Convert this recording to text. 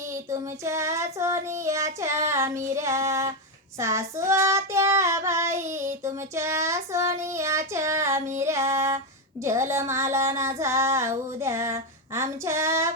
तुमच्या सोनियाच्या मिऱ्या, सासू आत्या बाई तुमच्या सोनियाच्या मिऱ्या, जलमाला ना जाऊ द्या आमच्या.